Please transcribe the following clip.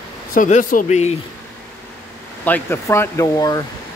So this will be like the front door.